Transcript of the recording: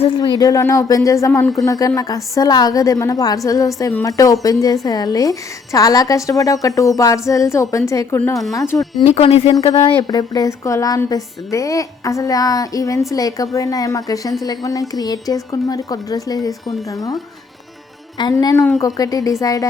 అసలు వీడియోలోనే ఓపెన్ చేద్దాం అనుకున్నా కానీ నాకు అస్సలు ఆగదు. ఏమైనా పార్సల్స్ వస్తే ఎమ్మటే ఓపెన్ చేసేయాలి. చాలా కష్టపడి ఒక 2 పార్సల్స్ ఓపెన్ చేయకుండా ఉన్నా. అన్నీ కొనేసాను కదా, ఎప్పుడెప్పుడు వేసుకోవాలా అనిపిస్తుంది. అసలు ఆ ఈవెంట్స్ లేకపోయినా, ఏం అకేషన్స్ లేకపోయినా నేను క్రియేట్ చేసుకుని మరి కొత్త డ్రెస్సులు వేసేసుకుంటాను. అండ్ నేను ఇంకొకటి డిసైడ్.